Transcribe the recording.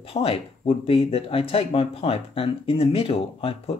Pipe would be that I take my pipe and in the middle I put